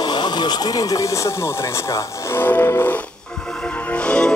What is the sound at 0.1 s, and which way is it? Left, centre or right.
Speech, left.